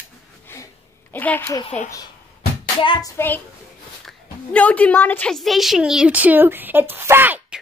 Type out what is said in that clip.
It's actually fake. Yeah, it's fake. No demonetization, YouTube. It's fake!